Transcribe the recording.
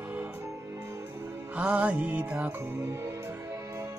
会いたく。